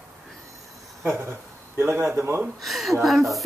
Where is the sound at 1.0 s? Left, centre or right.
Right.